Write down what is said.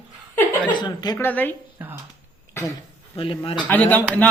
ઠેકડા દઈ. હા. ભલે ભલે મારા. આજે તમે ના.